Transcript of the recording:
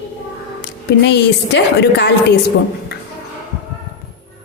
പിന്നെ ഈസ്റ്റ് ഒരു 1/4 ടീസ്പൂൺ.